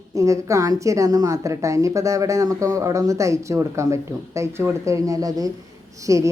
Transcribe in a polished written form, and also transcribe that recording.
നിങ്ങൾക്ക് കാണിച്ചു തരാമെന്ന് മാത്രം കേട്ടോ. ഇനിയിപ്പോൾ അത് അവിടെ നമുക്ക് അവിടെ ഒന്ന് തയ്ച്ച് കൊടുക്കാൻ പറ്റും. തയ്ച്ച് കൊടുത്തു കഴിഞ്ഞാൽ അത് ശരി.